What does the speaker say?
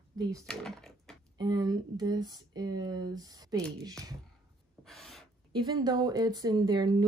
These three. And this is beige. Even though it's in their new